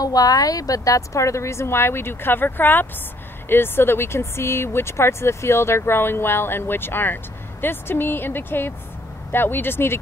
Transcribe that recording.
Why, but that's part of the reason why we do cover crops, is so that we can see which parts of the field are growing well and which aren't. This to me indicates that we just need to